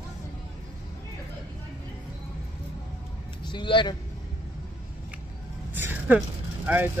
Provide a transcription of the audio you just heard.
See you later. All right.